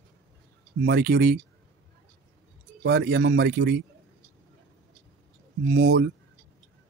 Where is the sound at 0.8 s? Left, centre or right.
Right.